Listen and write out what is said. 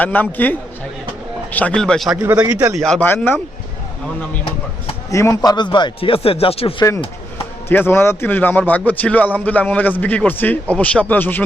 ভাইয়ের নাম কি? শাকিল ভাই। শাকিল ভাই থাকে ইটালি। আর ভাইয়ের নাম? আমার নাম ইমন পারভেজ। ইমন পারভেজ ভাই, ঠিক আছে, just your friend, ঠিক আছে। ওনারা তিনজন আমার ভাগ্য ছিল, আলহামদুলিল্লাহ আমি ওনার কাছে বিক্রি করছি। অবশ্যই আপনারা সবসময়।